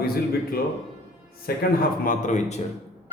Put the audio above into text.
Whistle బిట్లో second half మాత్రం ఇచ్చారు.